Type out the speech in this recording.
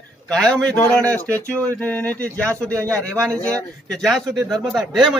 કાયમી ધોરણે statue of unity જ્યાં સુધી અહીંયા રહેવાની છે કે જ્યાં સુધી નર્મદા ડેમ.